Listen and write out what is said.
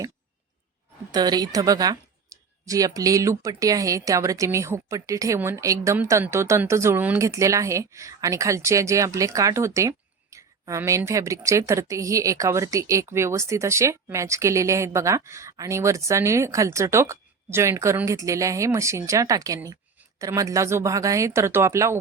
तर इथं बघा, जी आपली लूपपट्टी आहे त्यावरती मी हुकपट्टी ठेवून एकदम तंतोतंत जुळवून घेतलेला आहे आणि खालचे जे आपले काठ होते मेन फॅब्रिकचे, तर तेही एकावरती एक व्यवस्थित असे मॅच केलेले आहेत बघा. आणि वरचा आणि खालचं टोक जॉईंट करून घेतलेले आहे मशीनच्या टाक्यांनी. तर मधला जो भाग आहे तर तो आपला.